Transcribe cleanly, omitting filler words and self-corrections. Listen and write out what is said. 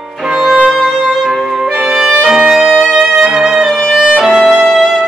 (no speech)